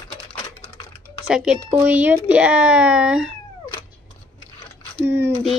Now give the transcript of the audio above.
Sakit puyut ya. Di.